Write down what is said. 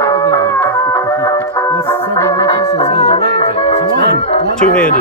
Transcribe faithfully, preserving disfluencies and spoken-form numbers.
That's several rifles or one? The weight of it. One. One. Two-handed.